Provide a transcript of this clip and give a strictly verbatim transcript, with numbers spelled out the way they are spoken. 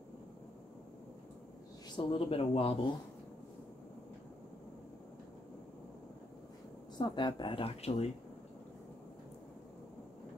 Just a little bit of wobble. It's not that bad, actually.